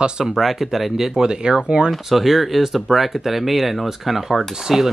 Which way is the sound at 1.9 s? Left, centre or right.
Centre.